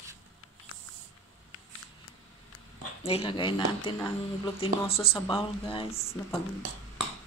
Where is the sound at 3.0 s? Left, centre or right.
Centre.